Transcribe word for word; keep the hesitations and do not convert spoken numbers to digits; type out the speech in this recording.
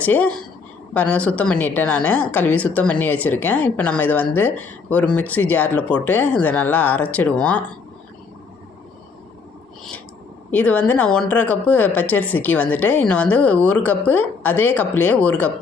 பாருங்கள், சுத்தம் பண்ணிட்டேன் நான். கழுவி சுத்தம் பண்ணி வச்சுருக்கேன். இப்போ நம்ம இதை வந்து ஒரு மிக்ஸி ஜாரில் போட்டு இதை நல்லா அரைச்சிடுவோம். இது வந்து நான் ஒன்றரை கப்பு பச்சரிசிக்கு வந்துட்டு இன்னும் வந்து ஒரு கப்பு, அதே கப்புலேயே ஒரு கப்பு.